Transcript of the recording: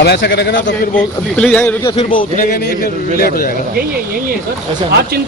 अब ऐसा करेंगे ना तो फिर वो प्लीज यहीं रुकिए, फिर वो उतरेंगे नहीं, फिर लेट हो जाएगा। यही है सर, आप चिंता।